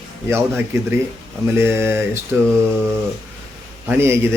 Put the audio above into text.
ಯಾವ್ದು ಹಾಕಿದ್ರಿ, ಆಮೇಲೆ ಎಷ್ಟು ಹಾನಿಯಾಗಿದೆ?